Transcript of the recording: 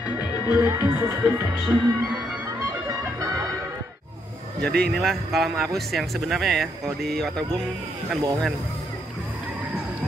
Jadi inilah kolam arus yang sebenarnya ya. Kalau di Waterboom kan bohongan.